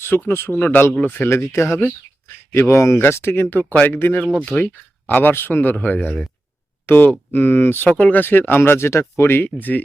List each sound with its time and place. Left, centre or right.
0.3 s speech: left
0.5 s speech: left
1.3 s speech: left
3.5 s speech: left
7.9 s speech: left